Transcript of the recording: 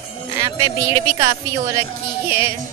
यहाँ पे भीड़ भी काफ़ी हो रखी है।